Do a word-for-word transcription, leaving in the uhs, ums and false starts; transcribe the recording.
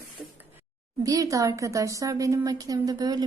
Bir de arkadaşlar benim makinemde böyle.